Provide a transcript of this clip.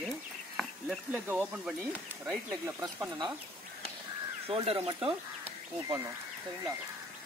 Left லெக்கை open பண்ணி right லெக்கில் press பண்ணனா ஷோல்டரை மட்டும் மூவ் பண்ணும், சரிங்களா?